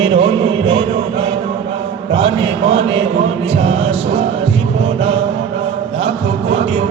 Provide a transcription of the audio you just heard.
অনুপ্রেরণা, প্রাণে মনে উচ্ছ্বাস উদ্দীপনা, লাখো কোটি।